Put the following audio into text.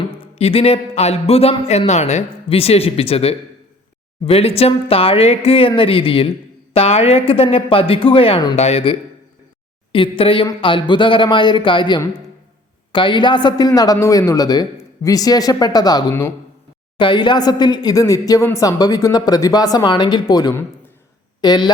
ഇതിനെ അത്ഭുതം എന്നാണ് വിശേഷിപ്പിച്ചത്. വെളിച്ചം താഴേക്ക് എന്ന രീതിയിൽ താഴേക്ക് തന്നെ പതിക്കുകയാണുണ്ടായത്. ഇത്രയും അത്ഭുതകരമായൊരു കാര്യം കൈലാസത്തിൽ നടന്നു എന്നുള്ളത് വിശേഷപ്പെട്ടതാകുന്നു. കൈലാസത്തിൽ ഇത് നിത്യവും സംഭവിക്കുന്ന പ്രതിഭാസമാണെങ്കിൽ പോലും എല്ലാ